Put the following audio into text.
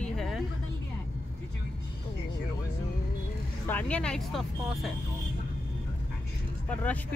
है। तो डांडिया नाइट्स तो ऑफकोर्स है, पर रश भी।